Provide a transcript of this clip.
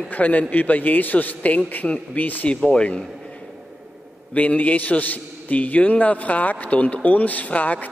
Können über Jesus denken, wie sie wollen. Wenn Jesus die Jünger fragt und uns fragt,